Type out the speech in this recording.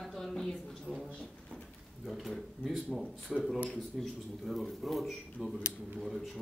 To nije zvučalo loše. Dakle, mi smo sve prošli s njim što smo trebali proći, dobili smo odgovarajuće.